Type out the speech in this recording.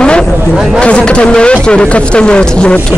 ከዝቅተኛ ህይወት ወደ ከፍተኛ ህይወት እየመጡ።